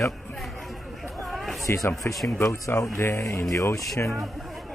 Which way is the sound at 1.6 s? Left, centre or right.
Left.